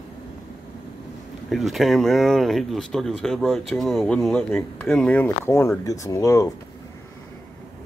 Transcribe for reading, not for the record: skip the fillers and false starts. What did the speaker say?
He just came in and he just stuck his head right to me and wouldn't let me pin me in the corner to get some love.